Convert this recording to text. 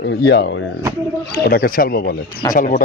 ওটাকে স্যালভো বলে, স্যালভোটা।